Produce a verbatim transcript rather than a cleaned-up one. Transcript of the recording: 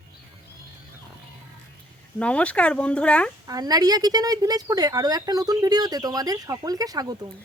নমস্কার বন্ধুরা, আন্নারিয়া kitchen with village ফুডের আরও একটা নতুন ভিডিওতে তোমাদের সকলকে স্বাগতম।